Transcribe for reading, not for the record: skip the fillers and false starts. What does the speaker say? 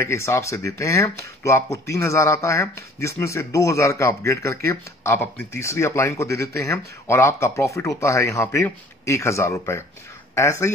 के हिसाब से देते हैं तो आपको 3000 आता है, जिसमें से 2000 का अपग्रेड करके आप अपनी तीसरी अपलाइन को दे देते हैं और आपका प्रॉफिट होता है यहाँ पे 1000 रुपए। ऐसे ही।